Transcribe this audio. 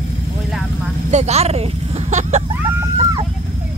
Hoy la más. Desgarre.